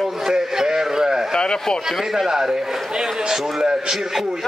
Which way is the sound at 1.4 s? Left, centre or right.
Left.